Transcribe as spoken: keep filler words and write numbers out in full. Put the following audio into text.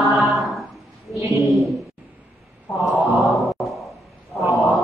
弥陀佛。